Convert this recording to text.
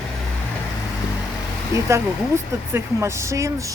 І так густо цих машин.